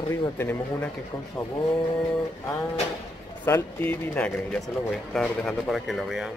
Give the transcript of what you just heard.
Arriba tenemos una que es con sabor a sal y vinagre. Ya se los voy a estar dejando para que lo vean.